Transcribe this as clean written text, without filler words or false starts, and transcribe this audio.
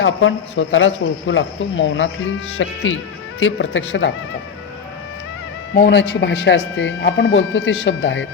आपण स्वतःलाच ओळखू लागतो. मौनातली शक्ती ते प्रत्यक्ष दाखवतात. मौनाची भाषा असते. आपण बोलतो ते शब्द आहेत.